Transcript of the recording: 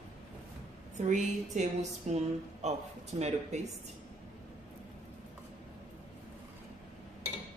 3 tablespoons of tomato paste.